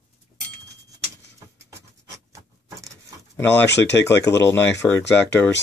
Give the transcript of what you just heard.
And I'll actually take like a little knife or X-Acto or